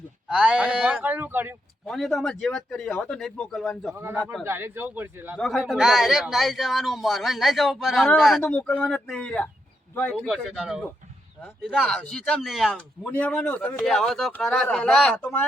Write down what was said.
આ અને ફોન કર્યું કર્યું. ફોન એ તો અમારે જે વાત કરી, હવે તો નહીં જ મોકલવાનું. જો હું ના પાડું. ડાયરેક્ટ જવું પડશે. જો ખાલી તમે ડાયરેક્ટ નહીં જવાનું, મોરવાઈ નહીં જવું પડે. મારા વગર તો મોકલવાના જ નહીં રહ્યા. જો એટલી કહી શું કરશે તારે દીધું, જો. એ તો આવશી ચમ નહીં આવે? હું નહીં આવવાનો, તમે બે આવો તો ખરા પેલા. તો મારે.